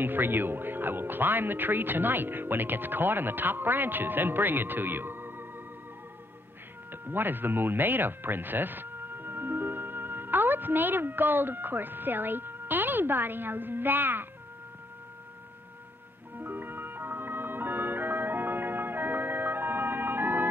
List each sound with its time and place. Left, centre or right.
0.0 s speech: right
6.9 s speech: right
16.3 s music: right